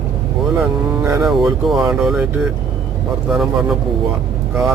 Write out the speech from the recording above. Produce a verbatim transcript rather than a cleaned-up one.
ഓലങ്ങനെ ഓൽക്ക് വേണ്ട പോലായിട്ട് വർത്താനം പറഞ്ഞ് പോവാ.